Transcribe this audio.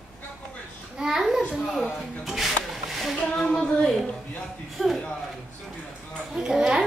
ריאל מדריד. ריאל מדריד. רגע, ריאל.